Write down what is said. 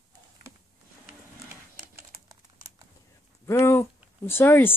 Bro, I'm sorry.